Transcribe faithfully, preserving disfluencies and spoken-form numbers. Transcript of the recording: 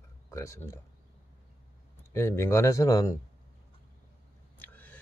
그랬습니다. 예, 민간에서는.